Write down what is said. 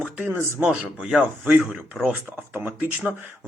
Не зможу, бо я вигорю просто автоматично.